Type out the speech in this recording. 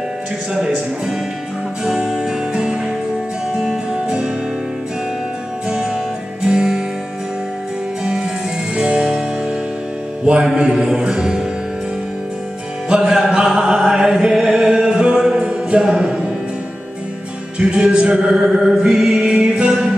Two Sundays in one week. Why me, Lord? What have I ever done to deserve even